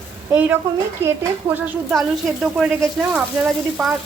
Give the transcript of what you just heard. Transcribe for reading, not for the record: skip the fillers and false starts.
এই রকমই কেটে খোসা শুদ্ধ আলু সেদ্ধ করে রেখেছিলাম। আপনারা যদি